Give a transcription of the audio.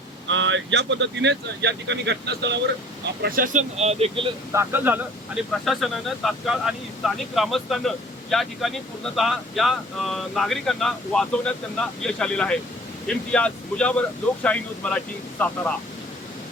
या पद्धतीनेच या ठिकाणी घटनास्थळावर प्रशासन देखील दाखल झालं आणि प्रशासनानं तात्काळ आणि स्थानिक ग्रामस्थांना या ठिकाणी पूर्णतः या नागरिकांना वाचवण्यात त्यांना यश आलेलं आहे. इम्तियाज मुजावर, लोकशाही न्यूज मराठी, सातारा.